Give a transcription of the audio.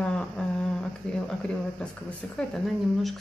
Акриловая краска высыхает, она немножко